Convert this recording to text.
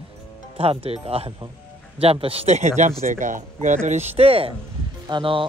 ターンというか、ジャンプして、ジャンプというか、グラトリして、